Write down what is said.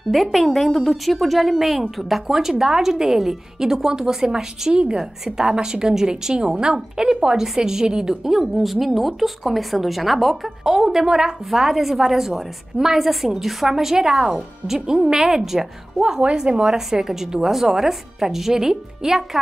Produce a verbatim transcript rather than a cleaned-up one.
Dependendo do tipo de alimento, da quantidade dele e do quanto você mastiga, se está mastigando direitinho ou não, ele pode ser digerido em alguns minutos, começando já na boca, ou demorar várias e várias horas. Mas assim, de forma geral, de, em média, o arroz demora cerca de duas horas para digerir e a carne